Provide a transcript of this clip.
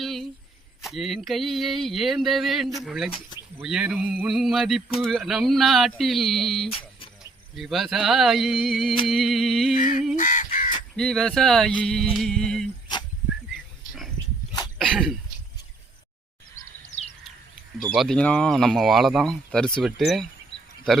என் கையை ஏந்த வேண்டும். உயரும் உன் மதிப்பு நம் நாட்டில். விவசாயி விவசாயி. இப்போ பார்த்தீங்கன்னா நம்ம வாழை தான் தரிசு வெட்டு.